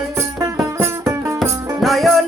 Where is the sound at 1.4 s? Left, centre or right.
Centre.